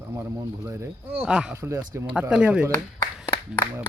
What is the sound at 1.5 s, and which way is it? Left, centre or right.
Speech, right.